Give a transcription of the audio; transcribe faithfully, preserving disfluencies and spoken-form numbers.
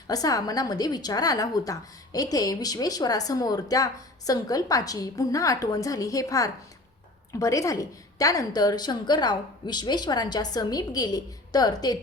असा मनामध्ये विचार आला होता. येथे विश्वेश्वरासमोर त्या संकल्पाची पुन्हा आठवण झाली, हे फार बरे झाले. त्यानंतर शंकरराव विश्वेश्वरांच्या समीप गेले तर ते.